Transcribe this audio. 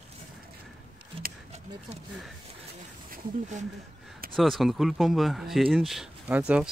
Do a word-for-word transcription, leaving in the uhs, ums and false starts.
Und jetzt noch die Kugelbombe. So, es kommt eine Kugelbombe, vier Inch. Also.